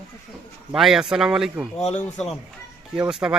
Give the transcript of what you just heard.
ভাই আসসালামু আলাইকুম। ওয়ালাইকুম সালাম। কি অবস্থা ভাই?